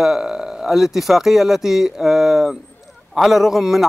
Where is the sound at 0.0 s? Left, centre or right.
Centre.